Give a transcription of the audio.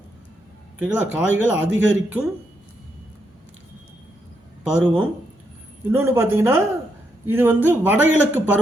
ஓகேங்களா? காய்கள் அதிகரிக்கும் பருவம். இன்னொன்று பார்த்தீங்கன்னா இது வந்து வடகிழக்கு.